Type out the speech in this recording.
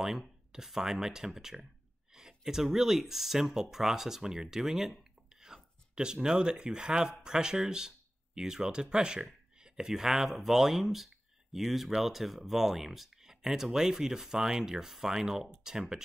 To find my temperature. It's a really simple process when you're doing it. Just know that if you have pressures, use relative pressure. If you have volumes, use relative volumes. And it's a way for you to find your final temperature.